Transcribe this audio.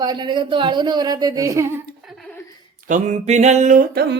ನನಗಂತೂ ಅಳುನು ಬರತೈತಿ. ಕಂಪಿನಲ್ಲೂ.